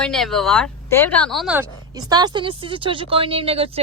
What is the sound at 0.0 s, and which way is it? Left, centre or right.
Speech, centre.